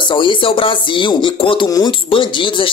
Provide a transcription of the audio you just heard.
Pessoal, esse é o Brasil. Enquanto muitos bandidos